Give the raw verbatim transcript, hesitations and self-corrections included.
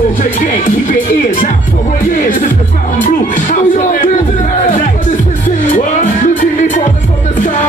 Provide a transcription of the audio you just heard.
J Gang, keep your ears out for years. This is Fountainbleau, House of Bamboo Paradise. What? You see me falling from the sky.